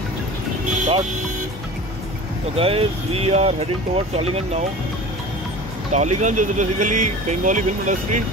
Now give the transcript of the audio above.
Start. So guys, we are heading towards Tollygunge now. Tollygunge is basically Bengali film industry.